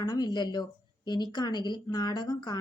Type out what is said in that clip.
പണമില്ലല്ലോ. എനിക്കാണെങ്കിൽ നാടകം.